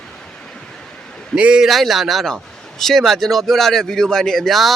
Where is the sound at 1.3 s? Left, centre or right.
Right.